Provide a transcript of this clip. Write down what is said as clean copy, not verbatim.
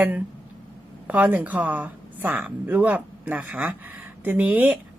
พอ1คอ3รวบนะคะ ทีนี้